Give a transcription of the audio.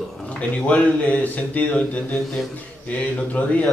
¿No? En igual sentido, intendente, el otro día